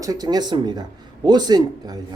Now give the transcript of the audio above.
책정했습니다. 5cm,